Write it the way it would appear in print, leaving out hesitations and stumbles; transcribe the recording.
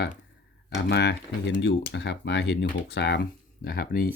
มาให้เห็นอยู่นะครับ มาเห็นอยู่63นะครับนี่